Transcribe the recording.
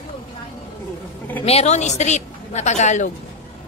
Meron street na Tagalog.